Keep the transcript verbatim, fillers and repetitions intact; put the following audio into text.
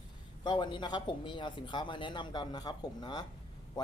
ก็วันนี้นะครับผมมีสินค้ามาแนะนำกันนะครับผมนะ